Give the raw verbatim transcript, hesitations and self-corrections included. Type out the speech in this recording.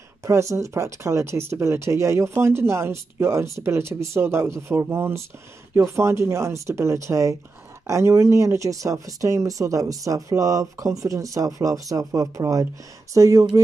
Presence, practicality, stability. Yeah, you're finding that own, your own stability. We saw that with the Four of Wands. You're finding your own stability. And you're in the energy of self-esteem. We saw that with self-love, confidence, self-love, self-worth, pride. So you're really